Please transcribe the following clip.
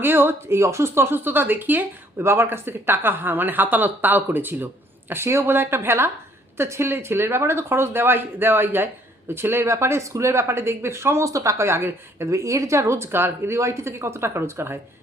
আগেও এই অসুস্থতা দেখিয়ে ওই বাবার কাছ থেকে টাকা মানে হাতানোর তাল করেছিল। আর সেও বোধহয় একটা ভেলা। তা ছেলের ব্যাপারে তো খরচ দেওয়াই দেওয়াই যায়। তো ছেলের ব্যাপারে, স্কুলের ব্যাপারে দেখবে সমস্ত টাকাই আগের। এর যা রোজগার, এর ওয়াইটি থেকে কত টাকা রোজগার হয়?